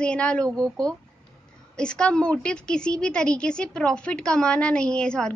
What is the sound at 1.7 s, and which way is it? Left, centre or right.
A woman's voice, centre.